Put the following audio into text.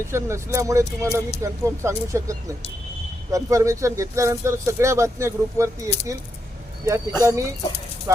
नसल्यामुळे तुम्हाला मी कन्फर्म सांगू शकत नाही. कन्फर्मेशन घेतल्यानंतर सगळ्या बातम्या ग्रुपवरती येतील. या ठिकाणी.